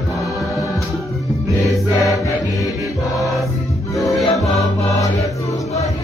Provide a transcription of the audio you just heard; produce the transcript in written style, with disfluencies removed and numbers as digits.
Niseme nini basi juu ya mama yetu Maria?